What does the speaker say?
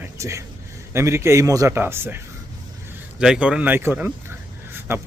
যে আমেরিকা এই মজাটা আছে, যাই করেন নাই করেন।